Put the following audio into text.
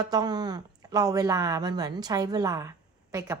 ต้องรอเวลามันเหมือนใช้เวลาไปกับ